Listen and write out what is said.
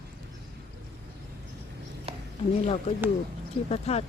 อันนี้เราก็อยู่ที่พระธาตุ